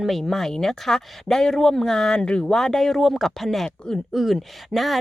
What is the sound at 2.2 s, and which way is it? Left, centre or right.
Speech, left.